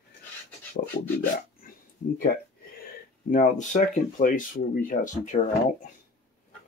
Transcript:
But we'll do that. Okay. Now the second place where we have some tear out.